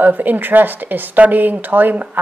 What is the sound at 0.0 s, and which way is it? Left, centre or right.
A woman's voice, right.